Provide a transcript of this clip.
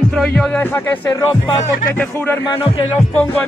Y yo deja que se rompa, porque te juro, hermano, que los pongo en